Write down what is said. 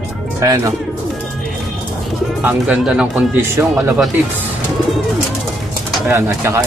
Ayan o. Ang ganda ng kondisyon, kalapatids. Ayan, at saka